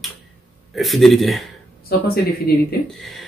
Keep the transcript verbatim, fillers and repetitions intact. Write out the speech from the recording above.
Fidelite. Sa w panse de fidelite?